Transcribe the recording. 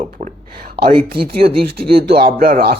ওপরে। আর এই তৃতীয় দৃষ্টি যেহেতু আপনার রাশি।